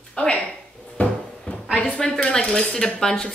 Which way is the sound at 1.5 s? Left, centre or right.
Left.